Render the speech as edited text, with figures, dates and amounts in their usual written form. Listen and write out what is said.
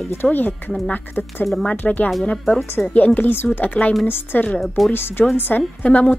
ለይቶ የሕክምና ክትትል ማድረጊያ የነበሩት የእንግሊዙ ጠቅላይ ሚኒስትር ቦሪስ ጆንሰን ህመሙ